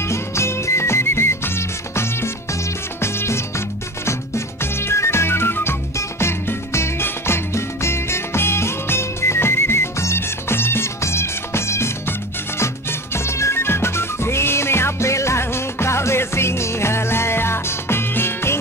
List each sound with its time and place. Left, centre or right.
0.0 s music: left